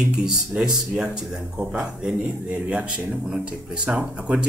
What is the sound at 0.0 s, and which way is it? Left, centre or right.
Speech, centre.